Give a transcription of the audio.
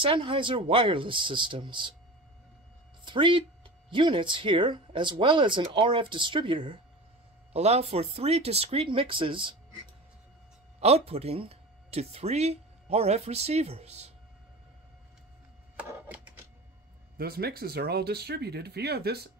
Sennheiser wireless systems. 3 units here, as well as an RF distributor, allow for 3 discrete mixes outputting to 3 RF receivers. Those mixes are all distributed via this